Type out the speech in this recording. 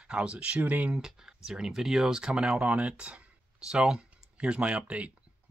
How's it shooting? Is there any videos coming out on it? So here's my update.